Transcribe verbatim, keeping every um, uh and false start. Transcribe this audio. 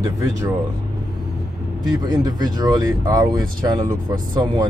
Individual. People individually always trying to look for someone.